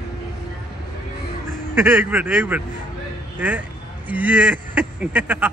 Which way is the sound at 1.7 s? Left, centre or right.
Centre.